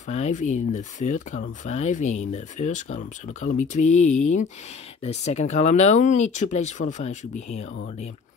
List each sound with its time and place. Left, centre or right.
0.1 s speech: left